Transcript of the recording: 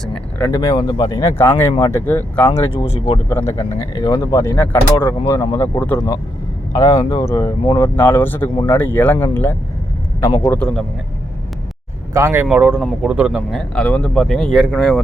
ரெண்டுமே வந்து பார்த்திங்கன்னா காங்கை மாட்டுக்கு காங்கிரேஜ் ஊசி போட்டு பிறந்த கன்றுங்க. இது வந்து பார்த்திங்கன்னா கண்ணோடு இருக்கும்போது நம்ம தான் கொடுத்துருந்தோம். அதாவது வந்து ஒரு 3 4 வருஷத்துக்கு முன்னாடி இளங்கன்னில் நம்ம கொடுத்துருந்தோமுங்க. காங்கை மாடோடு நம்ம கொடுத்துருந்தோமுங்க. அது வந்து பார்த்திங்கன்னா ஏற்கனவே.